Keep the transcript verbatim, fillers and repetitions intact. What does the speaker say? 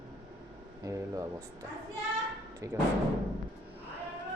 এই হলো অবস্থা, ঠিক আছে।